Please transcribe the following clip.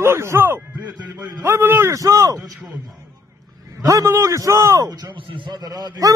Lugi, show! Ajmo Lugi, show! Ajmo Lugi, show! O čemu se sada radi?